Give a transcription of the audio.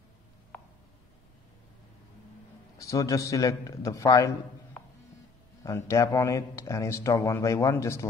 So just select the file and tap on it and install one by one, just